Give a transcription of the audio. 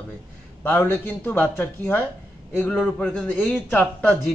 হবে। তাহলে কিন্তু বাচ্চার কি হয়, এগুলোর উপরে কিন্তু এই চারটা জিনিস।